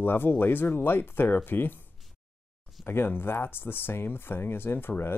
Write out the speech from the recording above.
Level laser light therapy. Again, that's the same thing as infrared.